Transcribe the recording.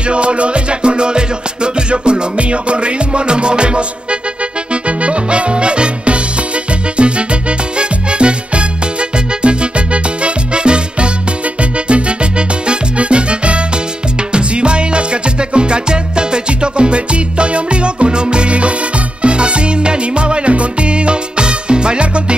Lo de ella con lo de ellos, lo tuyo con lo mío, con ritmo nos movemos. Si bailas cachete con cachete, pechito con pechito y ombligo con ombligo, así me animo a bailar contigo, bailar contigo.